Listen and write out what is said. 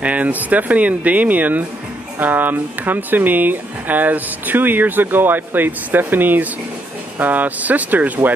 And Stephanie and Damien come to me as 2 years ago I played Stephanie's sister's wedding.